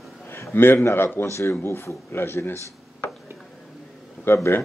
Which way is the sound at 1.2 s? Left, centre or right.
Left.